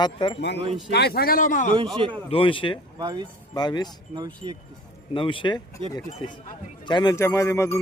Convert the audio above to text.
72. काय सांगायला मामा? 200. 200. 22. 22. 931. 931. चॅनलच्या माध्यमातून.